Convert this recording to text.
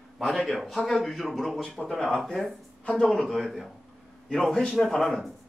만약에 확약 위주로 물어보고 싶었다면 앞에 한정으로 넣어야 돼요. 이런 회신의 반환은.